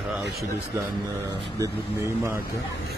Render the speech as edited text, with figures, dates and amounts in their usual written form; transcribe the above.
Als je dus dan dit moet meemaken.